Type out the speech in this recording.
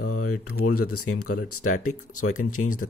It holds at the same color, it's static, so I can change the